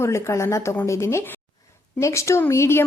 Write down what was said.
ಹುರುಳಿಕಾಳನ್ನು ತಗೊಂಡಿದ್ದೀನಿ. Next medium.